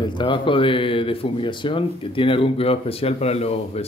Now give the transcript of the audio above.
El trabajo de fumigación, que tiene algún cuidado especial para los vecinos.